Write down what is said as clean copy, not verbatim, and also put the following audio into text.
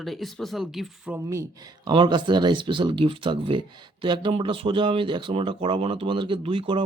একটা special gift from me, আমার কাছ থেকে একটা স্পেশাল গিফট থাকবে। তো 1 নম্বরটা সোজা, আমি 1 নম্বরটা করাবো না তোমাদেরকে, 2 করাবো।